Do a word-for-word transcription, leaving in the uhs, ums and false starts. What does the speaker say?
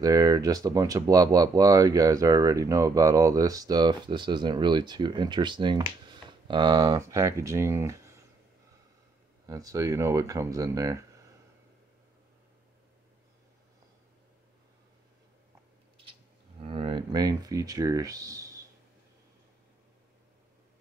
They're just a bunch of blah blah blah. You guys already know about all this stuff. This isn't really too interesting. Uh, packaging, that's so you know what comes in there. All right, main features.